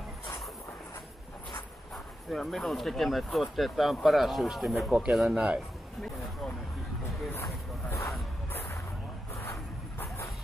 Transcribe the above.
Ja minun tekemät tuotteet on paras systeemi kokeilla näin.